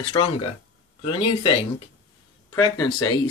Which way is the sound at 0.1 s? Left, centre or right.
Centre.